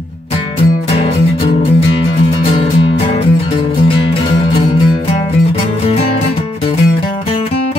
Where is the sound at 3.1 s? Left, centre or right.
Left.